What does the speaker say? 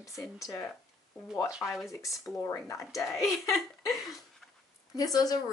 Into what I was exploring that day. This was a